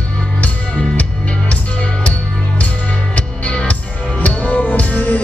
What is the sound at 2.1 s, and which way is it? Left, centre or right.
Music, left.